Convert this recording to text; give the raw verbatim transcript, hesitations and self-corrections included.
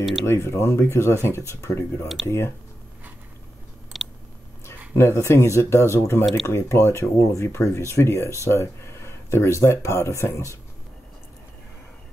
Leave it on because I think it's a pretty good idea. Now the thing is, it does automatically apply to all of your previous videos, so there is that part of things.